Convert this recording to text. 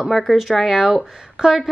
Markers dry out, colored